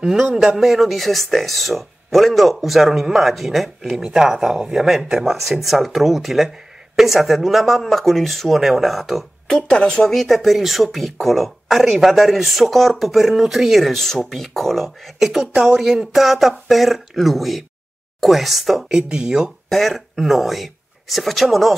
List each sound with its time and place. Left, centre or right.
0.0 s speech: centre
9.5 s speech: centre
18.9 s speech: centre
19.7 s speech: centre